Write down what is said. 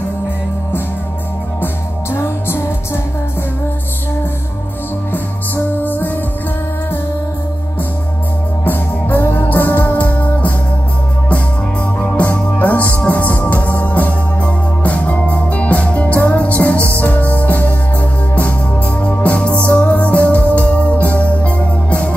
Don't you take off your shoes so we can burn down us. Don't you say it's on your mind.